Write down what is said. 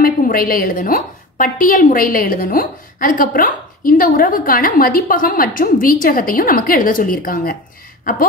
அமைப்பு முறையில் எழுதணும், பட்டியல் முறையில் எழுதணும். அதுக்கப்புறம் இந்த உறவுக்கான மதிப்பகம் மற்றும் வீச்சகத்தையும் நமக்கு எழுத சொல்லியிருக்காங்க. அப்போ